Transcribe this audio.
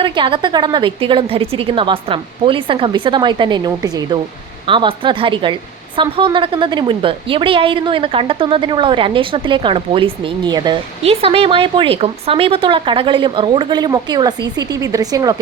അകത്ത് കടന്ന വ്യക്തികളും ധരിച്ചിരിക്കുന്ന വസ്ത്രം പോലീസ് സംഘം വിശദമായി തന്നെ നോട്ട് ചെയ്തു. ആ വസ്ത്രധാരികൾ സംഭവം നടക്കുന്നതിന് മുൻപ് എവിടെയായിരുന്നു എന്ന് കണ്ടെത്തുന്നതിനുള്ള ഒരു അന്വേഷണത്തിലേക്കാണ് പോലീസ് നീങ്ങിയത്. ഈ സമയമായപ്പോഴേക്കും സമീപത്തുള്ള കടകളിലും റോഡുകളിലുമൊക്കെയുള്ള CCTV ദൃശ്യങ്ങളൊക്കെ